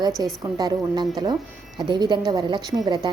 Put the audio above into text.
చేసుకుంటారు ఉన్నంతలో. అదేవిధంగా వరలక్ష్మి వ్రతాన్ని.